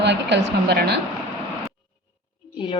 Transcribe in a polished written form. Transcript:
ಕಲಿಸ್ಕೊಂಬರೋಣ. ಇಲ್ಲಿ.